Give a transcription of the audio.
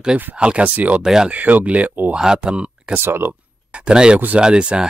Halkaasi oo dagaal xoog leh uu haatan ka socdo. Tani ayaa ku soo aadaysaa.